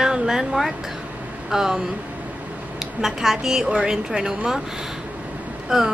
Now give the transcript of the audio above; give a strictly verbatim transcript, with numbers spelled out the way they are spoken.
Landmark, um, Makati or in Trinoma. Um,